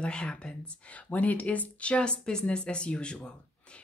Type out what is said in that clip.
Happens, when it is just business as usual.